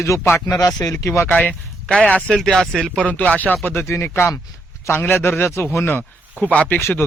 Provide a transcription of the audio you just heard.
जो पार्टनर असेल किंवा काय काय असेल ते असेल, परंतु अशा पद्धतीने काम चांगल्या दर्जाचं होणं खूप अपेक्षित होतं.